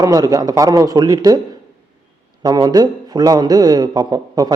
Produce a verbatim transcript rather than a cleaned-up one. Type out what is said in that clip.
Formula இருக்குது. அந்த ஃபார்முலாவை சொல்லிவிட்டு நம்ம வந்து ஃபுல்லாக வந்து பார்ப்போம். இப்போ.